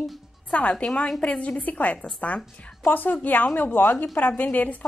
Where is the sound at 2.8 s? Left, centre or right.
Left.